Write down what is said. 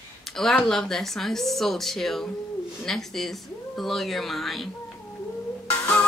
Oh, I love that song. It's so chill. Next is Blow Your Mind.